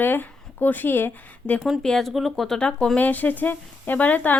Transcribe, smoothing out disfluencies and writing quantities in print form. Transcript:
কষিয়ে দেখুন পেঁয়াজগুলো কতটা কমে এসেছে। এবারে তার